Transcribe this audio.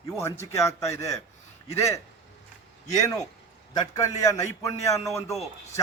ಇವು ಹಂಚಿಕೆ ಆಗ್ತಾ ಇದೆ. ಇದೇ ಏನು ದಟ್ಕಳ್ಳಿಯ ನೈಪುಣ್ಯ ಅನ್ನೋ ಒಂದು.